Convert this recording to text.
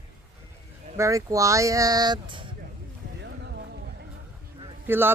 Very quiet. If you love